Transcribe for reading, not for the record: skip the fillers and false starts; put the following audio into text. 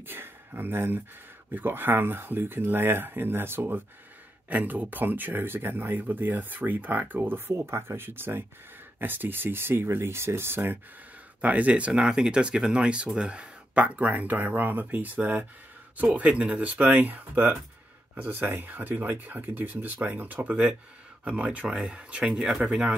And then we've got Han, Luke and Leia in their sort of Endor ponchos, again, with the 3-pack or the 4-pack, I should say, SDCC releases. So that is it. So now I think it does give a nice sort of background diorama piece there, sort of hidden in the display, but as I say, I do like, I can do some displaying on top of it. I might try change it up every now and